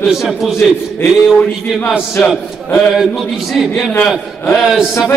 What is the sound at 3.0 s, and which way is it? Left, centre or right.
Speech, centre.